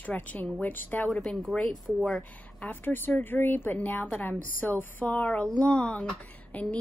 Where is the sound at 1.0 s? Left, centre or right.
Centre.